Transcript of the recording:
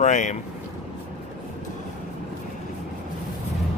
Frame.